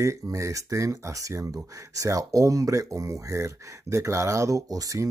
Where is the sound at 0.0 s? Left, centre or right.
Right.